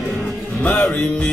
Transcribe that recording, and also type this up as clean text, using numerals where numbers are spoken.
Marry me.